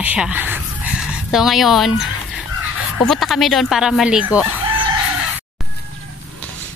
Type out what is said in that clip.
Siya. So ngayon, pupunta kami doon para maligo.